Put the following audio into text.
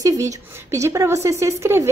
Vídeo, pedir para você se inscrever.